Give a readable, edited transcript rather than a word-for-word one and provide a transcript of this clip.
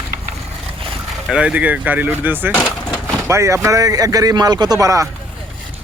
এরা এদিকে গাড়ি লুট দিতেছে। ভাই, আপনারা এক গাড়ি মাল কত ভাড়া?